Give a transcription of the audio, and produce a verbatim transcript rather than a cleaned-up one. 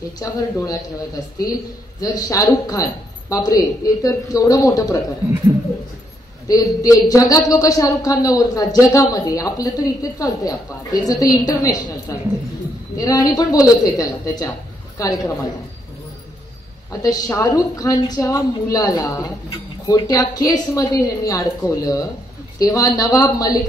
याच्यावर डोळा ठेवत असतील. जर शाहरुख खान, बापरे, ते तर केवढं मोठं प्रकरण, ते ते जगात लोक शाहरुख खानला ओळखतात जगामध्ये, आपलं तर इथेच चालतंय आप्पा, त्याचं तर इंटरनॅशनल चालतंय. ते राणी पण बोलवते त्याला त्याच्या कार्यक्रमाला. आता शाहरुख खानच्या मुलाला खोट्या केसमध्ये यांनी अडकवलं तेव्हा नवाब मलिक.